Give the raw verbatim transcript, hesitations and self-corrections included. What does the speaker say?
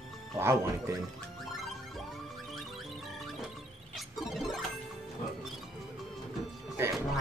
Oh, I want it then.